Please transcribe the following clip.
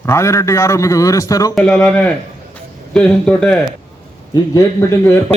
రాజారెడ్డి గారు మీకు వివరిస్తారు. వెళ్ళాలనే ఉద్దేశంతో ఈ గేట్ మీటింగ్ ఏర్పాటు.